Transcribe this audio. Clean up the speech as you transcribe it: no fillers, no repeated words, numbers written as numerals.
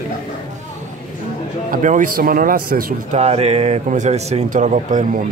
Abbiamo visto Manolas esultare come se avesse vinto la Coppa del Mondo.